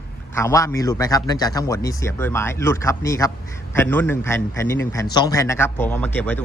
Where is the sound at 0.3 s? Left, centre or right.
Centre.